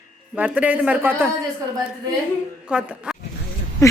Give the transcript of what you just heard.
Birthday అయితే మరి కొత్త కొత్త.